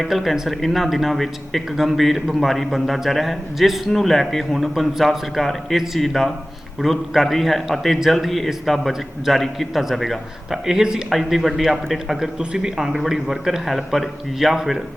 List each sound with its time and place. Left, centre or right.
0.0 s a man's voice: centre